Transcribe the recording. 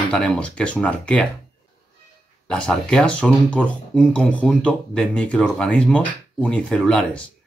Preguntaremos, ¿qué es una arquea? Las arqueas son un conjunto de microorganismos unicelulares.